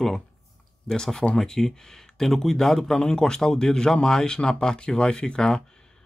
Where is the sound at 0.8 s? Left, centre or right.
Centre.